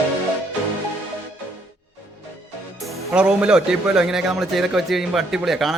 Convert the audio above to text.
നമ്മളെ റൂമിലോ ടീപ്പോയിലോ ഇങ്ങനെയൊക്കെ നമ്മൾ ചെയ്തൊക്കെ വെച്ച് കഴിയുമ്പോൾ അടിപൊളിയാണ് കാണാൻ.